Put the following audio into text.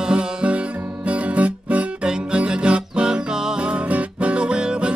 Vengan de allá para acá, cuando vuelvan.